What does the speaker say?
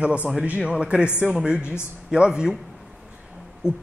Relação à religião, ela cresceu no meio disso e ela viu o